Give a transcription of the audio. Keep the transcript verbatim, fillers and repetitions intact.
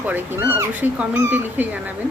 করে কিনা অবশ্যই কমেন্টে লিখে জানাবেন।